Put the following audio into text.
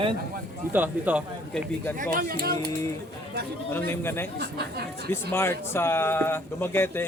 And dito, yung kaibigan ko si, anong name nga na? Bismarck sa Dumaguete.